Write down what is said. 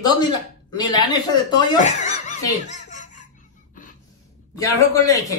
Dos milanesas de toyo. Sí. Y arroz con leche.